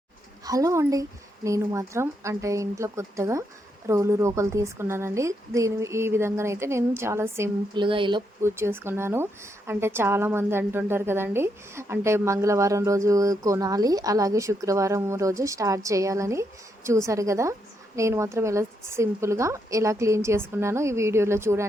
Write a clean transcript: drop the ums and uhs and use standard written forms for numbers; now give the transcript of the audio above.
Hello అండి, నేను మాత్రం అంటే ఇంట్లో కొత్తగా రోలు రోకలు తీసుకున్నానండి. దీని ఈ విధంగానైతే నేను చాలా సింపుల్గా ఇలా పూజ చేసుకున్నాను. అంటే చాలామంది అంటుంటారు కదండి, అంటే మంగళవారం రోజు కొనాలి, అలాగే శుక్రవారం రోజు స్టార్ట్ చేయాలని. చూసారు కదా, నేను మాత్రం ఇలా సింపుల్గా ఎలా క్లీన్ చేసుకున్నానో ఈ వీడియోలో చూడండి.